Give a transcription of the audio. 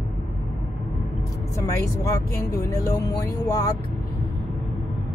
Somebody's walking, doing a little morning walk.